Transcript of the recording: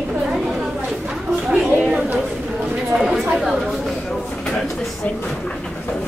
Okay.